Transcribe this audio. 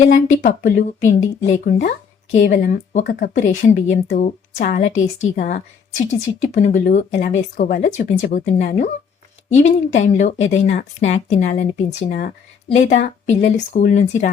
ఎలాంటి పప్పులు పిండి లేకుండా కేవలం ఒక కప్పు రేషన్ బియ్యంతో చాలా టేస్టీగా చిట్టి చిట్టి పునుగులు ఎలా వేసుకోవాలో చూపించబోతున్నాను. ఈవినింగ్ టైంలో ఏదైనా స్నాక్ తినాలనిపించినా లేదా పిల్లలు స్కూల్ నుంచి